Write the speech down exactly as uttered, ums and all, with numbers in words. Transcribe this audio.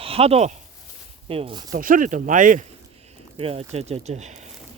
하도 예, 독수리도 많이 저, 저, 저, 저.